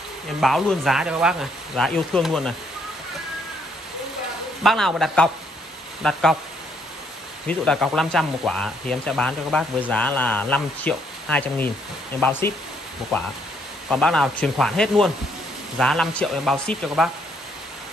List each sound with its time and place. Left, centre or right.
0.4 s speech: centre
4.6 s speech: centre
7.4 s speech: centre
13.8 s speech: centre